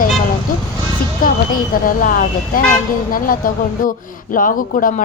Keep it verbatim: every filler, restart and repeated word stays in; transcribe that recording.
ಟೈಮಲ್ಲಂತೂ ಸಿಕ್ಕಾಪಟ್ಟೆ ಈ ಥರ ಎಲ್ಲ ಆಗುತ್ತೆ. ಆ್ಯಂಡ್ ಇದನ್ನೆಲ್ಲ ತಗೊಂಡು ವ್ಲಾಗು ಕೂಡ.